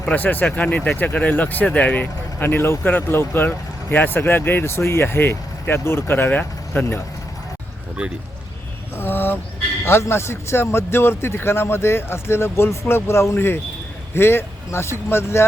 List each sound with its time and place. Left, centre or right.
0.1 s speech: left
2.4 s speech: left
9.0 s a sound: left
9.8 s a man's voice: left